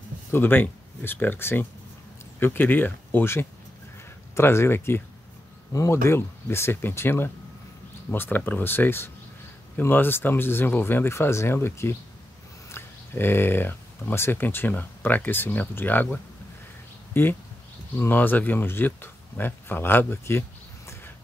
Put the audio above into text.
Tudo bem? Eu espero que sim. Eu queria hoje trazer aqui um modelo de serpentina, mostrar para vocês que nós estamos desenvolvendo e fazendo aqui uma serpentina para aquecimento de água. E nós havíamos dito, né, falado aqui,